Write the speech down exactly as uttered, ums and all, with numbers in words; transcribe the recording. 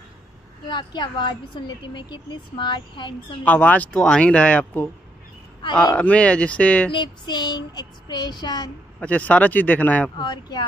तो आपकी आवाज़ भी सुन लेती हूँ मैं, कितनी स्मार्ट हैंडसम। आवाज़ तो आ ही रहा है आपको। आ, मैं जैसे lip sync, expression, अच्छा सारा चीज़ देखना है आपको। और क्या।